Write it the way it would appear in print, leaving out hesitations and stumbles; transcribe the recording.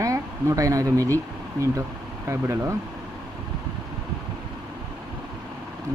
189 into ర్యాపిడోలో.